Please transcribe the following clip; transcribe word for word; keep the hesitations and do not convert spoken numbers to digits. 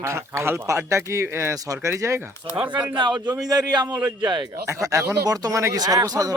খাল পাড়টা কি আহ, সরকারি জায়গা? সরকারি না, ও জমিদারি আমলের জায়গা। এখন এখন বর্তমানে কি সর্বসাধারণ?